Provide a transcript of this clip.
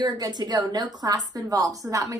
You're good to go. No clasp involved. So that makes